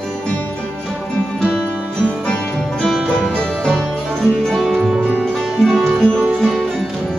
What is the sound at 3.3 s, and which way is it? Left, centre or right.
Music, centre.